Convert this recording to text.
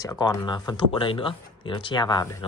Sẽ còn phần thúc ở đây nữa thì nó che vào để nó.